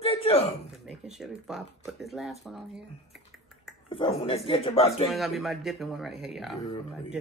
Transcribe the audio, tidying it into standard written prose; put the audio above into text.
Ketchup. Just making sure before I put this last one on here. If I want that ketchup, I take. This one gonna be my dipping one right here, y'all.